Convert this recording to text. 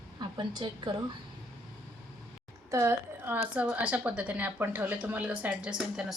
आपण चेक करू. तर असं अशा पद्धतीने आपण ठेवले. तुम्हाला जसं ॲडजस्ट होईल त्यानुसार.